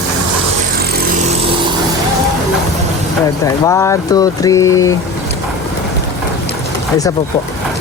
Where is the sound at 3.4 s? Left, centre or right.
Centre.